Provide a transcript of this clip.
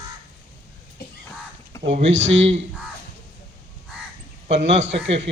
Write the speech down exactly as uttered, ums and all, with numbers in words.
O B C पन्नास टक्के fee.